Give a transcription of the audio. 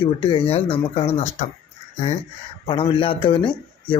വിട്ട് കഴിഞ്ഞാൽ നമുക്കാണ് നഷ്ടം. പണമില്ലാത്തവന്.